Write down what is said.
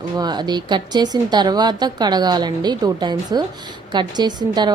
అది కట్ చేసిన తర్వాత కడగాలండి. 2 టైమ్స్ కట్ చేసిన తర్వాత.